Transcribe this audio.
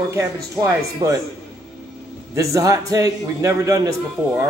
Cabbage twice, but this is a hot take. We've never done this before. All